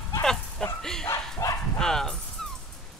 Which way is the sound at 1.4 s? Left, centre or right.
Left.